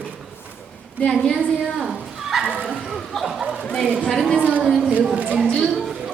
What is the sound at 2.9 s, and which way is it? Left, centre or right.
Speech, centre.